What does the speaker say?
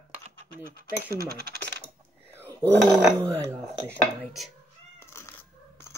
Need Vegemite. Oh, I love Vegemite.